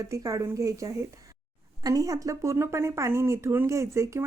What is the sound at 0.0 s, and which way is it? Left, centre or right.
A woman's voice, right.